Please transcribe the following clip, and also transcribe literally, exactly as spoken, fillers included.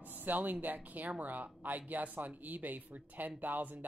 selling that camera, I guess, on eBay for ten thousand dollars.